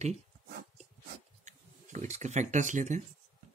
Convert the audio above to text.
ठीक, तो इसके फैक्टर्स लेते हैं।